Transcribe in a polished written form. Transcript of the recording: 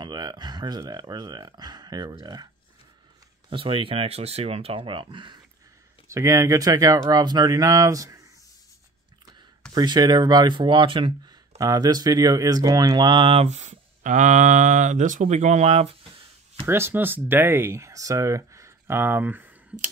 Where's it at? Where's it at? Here we go. This way you can actually see what I'm talking about. So again, go check out Rob's Nerdy Knives. Appreciate everybody for watching. This video is going live. This will be going live Christmas Day. So,